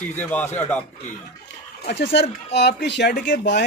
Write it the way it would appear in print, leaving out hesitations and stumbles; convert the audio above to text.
चीज़ें वहाँ से अडॉप्ट की हैं। अच्छा सर, आपके शेड के बाहर।